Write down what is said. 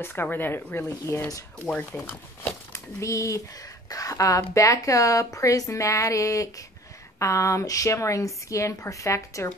Discover that it really is worth it. The Becca Prismatic Shimmering Skin Perfector.